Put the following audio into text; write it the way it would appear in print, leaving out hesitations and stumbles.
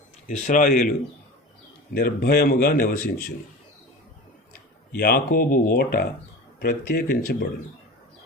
ఇశ్రాయేలు నిర్భయముగా నివసించును. యాకోబు ఓట ప్రత్యేకించబడును.